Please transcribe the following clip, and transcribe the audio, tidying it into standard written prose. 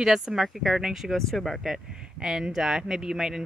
She does some market gardening. She goes to a market, and maybe you might